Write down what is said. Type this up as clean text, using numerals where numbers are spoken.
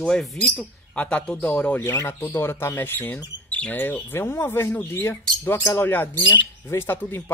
Eu evito a estar toda hora olhando, a toda hora tá mexendo, né? Eu venho uma vez no dia, dou aquela olhadinha, vejo se tá tudo em paz.